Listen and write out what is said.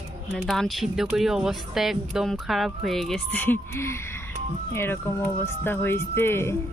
মানে ধান সিদ্ধ করি অবস্থা একদম খারাপ হয়ে গেছে, এরকম অবস্থা হয়েছে।